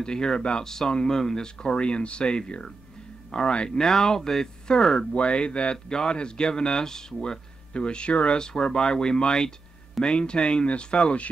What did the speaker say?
To hear about Sungmoon, this Korean savior. All right, now the third way that God has given us to assure us whereby we might maintain this fellowship.